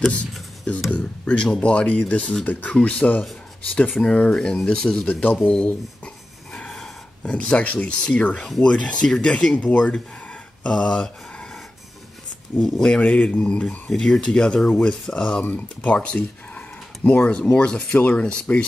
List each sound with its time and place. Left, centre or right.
0.9 s speech: centre
5.0 s speech: left
6.5 s snort: centre
7.2 s speech: centre
9.6 s speech: left
12.5 s speech: centre
15.4 s speech: left